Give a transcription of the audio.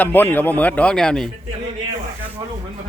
ตำบลก็บ่เหมิดดอกแนวนี้ เป็นเตียงรถแห่ว่ะ